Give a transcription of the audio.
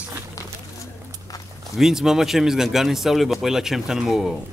ვინც მამაჩემისგან განისწავლება, ყველა ჩემთან მოვაო.